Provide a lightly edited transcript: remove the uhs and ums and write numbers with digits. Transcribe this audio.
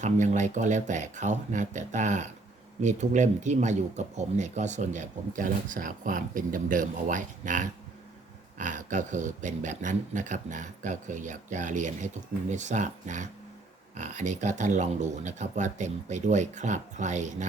ทำอย่างไรก็แล้วแต่เขานะแต่ถ้ามีทุกเล่มที่มาอยู่กับผมเนี่ยก็ส่วนใหญ่ผมจะรักษาความเป็นเดิมๆเอาไว้นะ ก็คือเป็นแบบนั้นนะครับนะก็คืออยากจะเรียนให้ทุกท่านได้ทราบนะ อันนี้ก็ท่านลองดูนะครับว่าเต็มไปด้วยคราบใครนะ